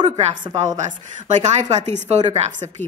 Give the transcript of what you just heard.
Photographs of all of us. Like I've got these photographs of people.